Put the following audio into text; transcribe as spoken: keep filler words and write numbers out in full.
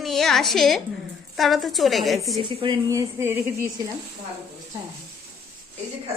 নিয়ে আসে তারা তো চলে গেছে। বেশি করে নিয়ে এসে রেখে দিয়েছিলাম। হ্যাঁ। এই যে।